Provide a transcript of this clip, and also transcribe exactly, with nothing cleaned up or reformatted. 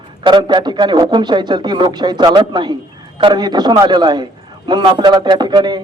कारण त्या ठिकाणी हुकुमशाही चलती, लोकशाही चालत नाही, कारण हे दिसून आलेलं आहे. म्हणून आपल्याला त्या ठिकाणी.